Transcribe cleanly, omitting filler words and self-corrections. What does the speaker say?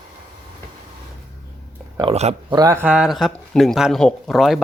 เอาละครับ ราคานะครับ 1,600